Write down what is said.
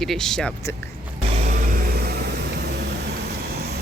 Giriş yaptık.